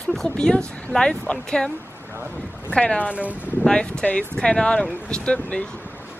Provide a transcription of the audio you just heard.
Probiert? Live on cam? Keine Ahnung. Live Taste, keine Ahnung. Bestimmt nicht.